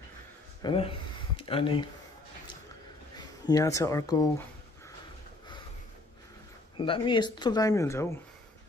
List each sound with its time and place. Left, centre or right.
0.6 s a sound: centre
3.4 s speech: centre
6.8 s speech: centre